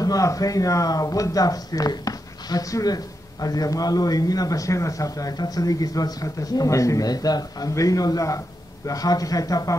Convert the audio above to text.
נו, פיינה, וואס דארפסטו? רצו. אז היא אמרה לו, האמינה בשם הסבתא, הייתה צדקת, לא צריכה את ההסכמה שלי. בטח. והיא נולדה, ואחר כך הייתה פעם.